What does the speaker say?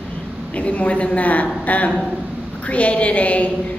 Maybe more than that, created a